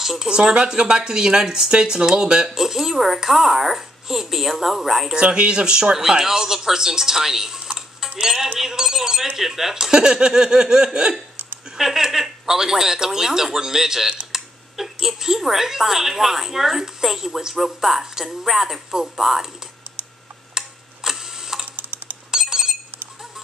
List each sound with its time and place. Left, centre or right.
0.0 s speech: centre
5.3 s speech: right
11.7 s speech: centre
20.5 s tick-tock: centre
21.7 s a sound: right
22.3 s clink: centre